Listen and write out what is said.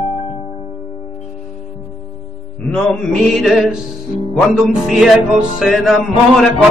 No mires cuando un ciego se enamora.